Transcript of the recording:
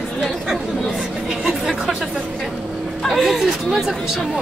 Elle s'accroche à sa tête. En fait, tout le monde s'accroche à moi.